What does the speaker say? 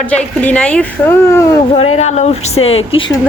দরজাই খুলি নাই। ভোরের আলো উঠছে, কি সুন্দর।